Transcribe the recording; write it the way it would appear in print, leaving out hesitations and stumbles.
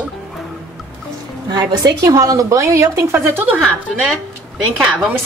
Ai, você que enrola no banho e eu que tenho que fazer tudo rápido, né? Vem cá, vamos.